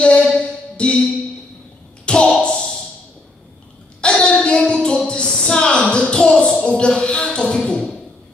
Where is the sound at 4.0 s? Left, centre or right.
Centre.